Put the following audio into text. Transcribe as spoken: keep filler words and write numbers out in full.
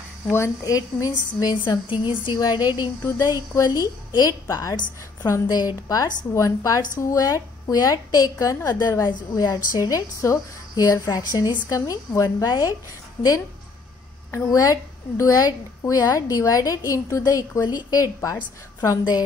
one eight means when something is divided into the equally eight parts. From the eight parts, one parts we had, we had taken, otherwise we had shaded. So here fraction is coming one by eight. Then we are, we are divided into the equally eight parts. From the